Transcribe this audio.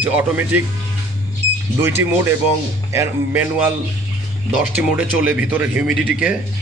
Automatic 2টি mode এবং manual 10টি মোডে চলে ভিতরের হিউমিডিটিকে।